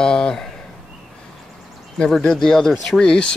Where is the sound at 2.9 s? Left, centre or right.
Left.